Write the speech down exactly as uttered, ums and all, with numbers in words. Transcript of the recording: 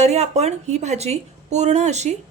तरी आपण ही भाजी पूर्ण अशी.